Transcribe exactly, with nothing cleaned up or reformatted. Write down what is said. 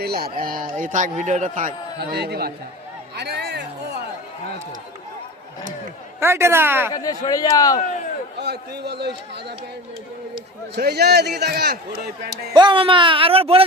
এই থাক, ভিডিওটা থাক। এই টেরা। সরে যাও। সরে যা, এদিকে তাকা। ও মামা, আর বলে।